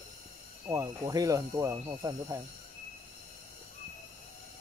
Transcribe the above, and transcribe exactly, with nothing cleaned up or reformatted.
哇，我黑了很多了，我晒很多太阳。